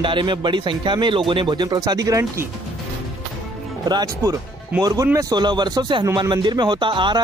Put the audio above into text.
भंडारे में बड़ी संख्या में लोगों ने भोजन प्रसादी ग्रहण की। राजपुर मोरगुन में 16 वर्षों से हनुमान मंदिर में होता आ रहा।